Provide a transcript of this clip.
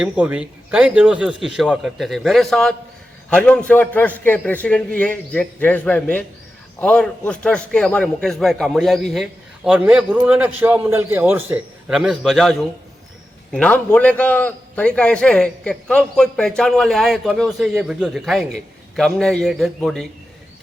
को भी कई दिनों से उसकी सेवा करते थे। मेरे साथ हरिओम सेवा ट्रस्ट के प्रेसिडेंट भी है जयेश भाई मेघ और उस ट्रस्ट के हमारे मुकेश भाई कामड़िया भी है और मैं गुरु नानक सेवा मंडल के ओर से रमेश बजाज हूँ। नाम बोलने का तरीका ऐसे है कि कल कोई पहचान वाले आए तो हमें उसे ये वीडियो दिखाएंगे कि हमने ये डेथ बॉडी।